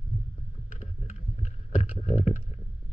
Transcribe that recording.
(no speech)